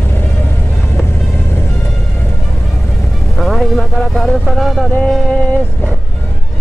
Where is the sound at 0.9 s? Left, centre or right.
Left.